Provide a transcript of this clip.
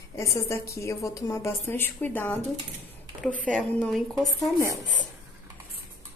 Essas daqui eu vou tomar bastante cuidado pro ferro não encostar nelas.